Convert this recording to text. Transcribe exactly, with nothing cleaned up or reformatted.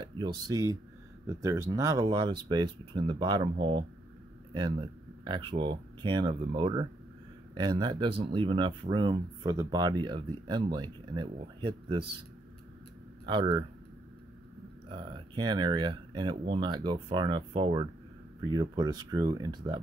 You'll see that there's not a lot of space between the bottom hole and the actual can of the motor, and that doesn't leave enough room for the body of the end link, and it will hit this outer uh, can area, and it will not go far enough forward for you to put a screw into that.